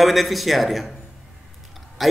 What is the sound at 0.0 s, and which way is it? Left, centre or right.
Speech, centre.